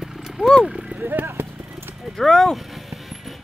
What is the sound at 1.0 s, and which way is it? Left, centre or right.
Clip-clop, right.